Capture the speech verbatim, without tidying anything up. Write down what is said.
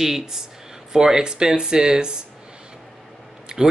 Sheets for expenses.